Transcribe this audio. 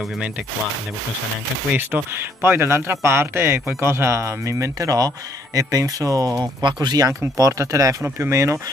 Ovviamente qua devo pensare anche a questo. Poi dall'altra parte qualcosa mi inventerò e penso qua così anche un portatelefono più o meno.